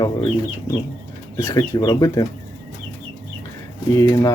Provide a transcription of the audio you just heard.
І, ну, десь хотів робити. І на